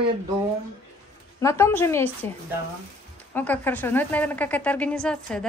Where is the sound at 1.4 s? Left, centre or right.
Centre.